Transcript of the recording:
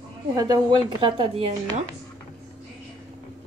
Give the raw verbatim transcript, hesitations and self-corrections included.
وهذا هو الكغاطا ديالنا.